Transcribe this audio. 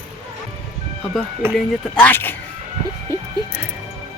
అబ్బా, వీళ్ళు ఏం చేస్తారు?